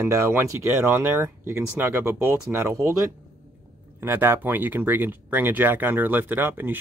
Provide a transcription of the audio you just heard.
And once you get on there, you can snug up a bolt and that'll hold it. And at that point, you can bring a jack under, lift it up, and you